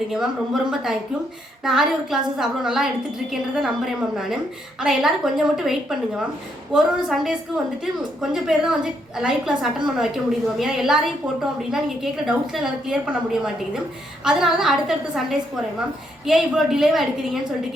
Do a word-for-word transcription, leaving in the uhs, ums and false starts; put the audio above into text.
Ma'am. ரொம்ப ரொம்ப thank you. நான் ஆரி ஒர்க் கிளாஸஸ் அவ்வளோ நல்லா எடுத்துகிட்டு இருக்கேன்றதை நம்புறேன் மேம் நான். ஆனால் எல்லாரும் கொஞ்சம் மட்டும் வெயிட் பண்ணுங்க மேம். ஒரு ஒரு சண்டேஸ்க்கும் வந்துட்டு கொஞ்சம் பேர் தான் வந்து live class attend பண்ண வைக்க முடியுது மேம். ஏன்னா எல்லாரையும் போட்டோம் அப்படின்னா நீங்கள் கேட்குற டவுட்ஸ்லாம் என்னால் கிளியர் பண்ண முடிய மாட்டேங்குது. அதனால தான் அடுத்தடுத்த சண்டேஸ் போகிறேன் மேம். ஏன் இவ்வளோ டிலேவாக எடுக்கிறீங்கன்னு சொல்லிட்டு.